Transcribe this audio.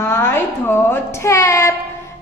The tap.